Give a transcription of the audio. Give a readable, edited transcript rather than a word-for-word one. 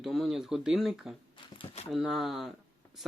Повідомлення з годинника на.